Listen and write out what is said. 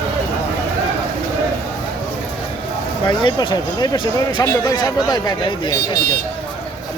ভাই, এই পাশে আসেন, এই পাশে, ভাই, সামনে ভাই, সামনে ভাই, ভাই ভাই, এদিকে এদিকে।